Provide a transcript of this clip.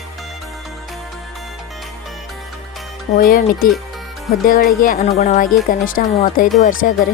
ವಯೋಮಿತಿ: ಹುದ್ದೆಗಳಿಗೆ ಅನುಗುಣವಾಗಿ ಕನಿಷ್ಠ 35 ವರ್ಷ, ಗರಿಷ್ಠ.